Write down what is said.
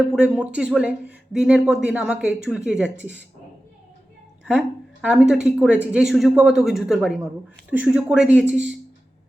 পুড়ে মরছিস বলে দিনের পর দিন আমাকে চুলকিয়ে যাচ্ছিস। হ্যাঁ, আর আমি তো ঠিক করেছি, যেই সুযোগ পাবো তোকে জুতোর বাড়ি মারবো। তুই সুযোগ করে দিয়েছিস।